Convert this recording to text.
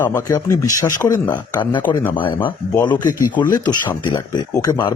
আমাকে আপনি বিশ্বাস করেন না? কান্না করে না মায়ামা, বল ওকে কি করলে তোর শান্তি লাগবে? ওকে মার।